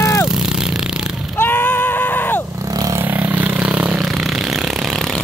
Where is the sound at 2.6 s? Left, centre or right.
Right.